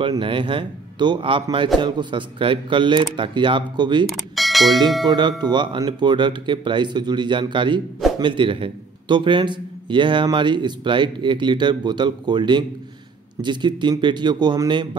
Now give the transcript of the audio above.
पर नए हैं तो आप हमारे चैनल को सब्सक्राइब कर ले ताकि आपको भी cold drink product व अन्य प्रोडक्ट के प्राइस से जुड़ी जानकारी मिलती रहे। तो फ्रेंड्स, यह है हमारी स्प्राइट 1 लीटर बोतल कोल्ड ड्रिंक, जिसकी 3 पेटियों को हमने।